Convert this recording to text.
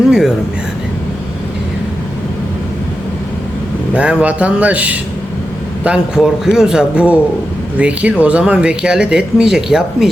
Bilmiyorum yani. Ben vatandaştan korkuyorsa bu vekil o zaman vekalet etmeyecek, yapmayacak.